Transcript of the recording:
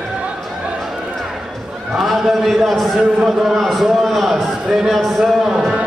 Adami da Silva do Amazonas, premiação.